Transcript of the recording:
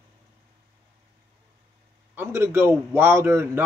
I'm going to go Wilder.